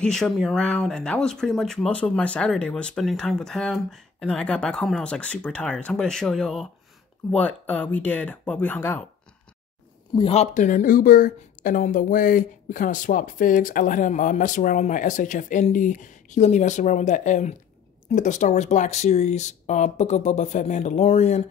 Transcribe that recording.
He showed me around, and that was pretty much most of my Saturday, was spending time with him. And then I got back home and I was like super tired. So I'm going to show y'all what we did while we hung out. We hopped in an Uber, and on the way, we kind of swapped figs. I let him mess around with my SHF Indy. He let me mess around with that with the Star Wars Black Series, Book of Boba Fett Mandalorian.